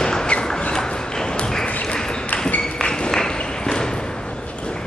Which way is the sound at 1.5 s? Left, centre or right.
Centre.